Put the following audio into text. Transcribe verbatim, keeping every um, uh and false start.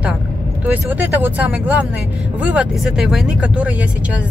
Так. То есть вот это вот самый главный вывод из этой войны, который я сейчас